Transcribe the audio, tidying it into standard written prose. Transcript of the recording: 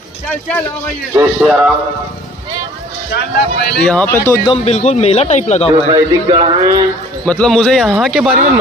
चल चल। जय सिया राम। यहाँ पे तो एकदम बिल्कुल मेला टाइप लगा हुआ है। मतलब मुझे यहाँ के बारे में।